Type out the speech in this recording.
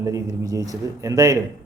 രീതിയിൽ വിജയിച്ചത്. എന്തായാലും.